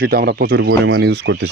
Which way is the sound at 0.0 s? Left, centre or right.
Right.